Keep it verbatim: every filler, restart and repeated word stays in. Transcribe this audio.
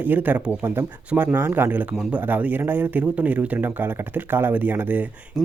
இருதரப்பு ஒப்பந்தம் சுமார் நான்கு ஆண்டுகளுக்கு முன்பு, அதாவது இரண்டாயிரத்தி இருபத்தொன்று இருபத்தி ரெண்டாம் காலகட்டத்தில் காலாவதியானது.